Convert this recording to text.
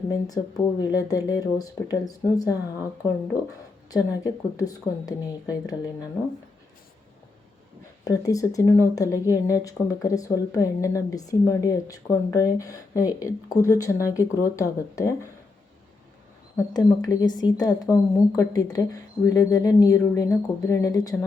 ಕರ್ಬೇವಿನ ಸೊಪ್ಪು, ವೀಳ್ಯದೆಲೆ, ರೋಸ್ ಪೆಟಲ್ಸ್ನೂ ಸಹ ಹಾಕ್ಕೊಂಡು ಚೆನ್ನಾಗಿ ಕುದಿಸ್ಕೊತೀನಿ. ಈಗ ಇದರಲ್ಲಿ ನಾನು ಪ್ರತಿ ಸತಿನೂ ನಾವು ತಲೆಗೆ ಎಣ್ಣೆ ಹಚ್ಕೊಬೇಕಾದ್ರೆ ಸ್ವಲ್ಪ ಎಣ್ಣೆನ ಬಿಸಿ ಮಾಡಿ ಹಚ್ಕೊಂಡ್ರೆ ಕೂದಲು ಚೆನ್ನಾಗಿ ಗ್ರೋತ್ ಆಗುತ್ತೆ. ಮತ್ತು ಮಕ್ಕಳಿಗೆ ಶೀತ ಅಥವಾ ಮೂಗು ಕಟ್ಟಿದರೆ ವೀಳ್ಯದೆಲೆ, ನೀರುಳ್ಳಿನ ಕೊಬ್ಬರಿ ಎಣ್ಣೆಲಿ ಚೆನ್ನಾಗಿ.